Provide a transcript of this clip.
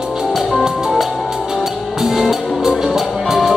(no speech)